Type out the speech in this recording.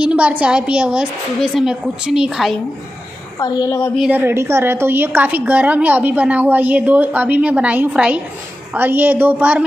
3 बार चाय पिया बस, सुबह से मैं कुछ नहीं खाई हूँ। और ये लोग अभी इधर रेडी कर रहे हैं। तो ये काफ़ी गर्म है, अभी बना हुआ, ये दो अभी मैं बनाई हूँ फ्राई, और ये दोपहर में।